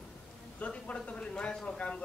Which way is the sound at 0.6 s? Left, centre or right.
Left.